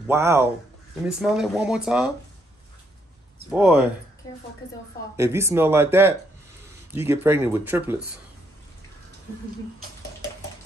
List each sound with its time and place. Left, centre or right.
0.0 s speech: centre
3.4 s speech: centre
5.1 s speech: centre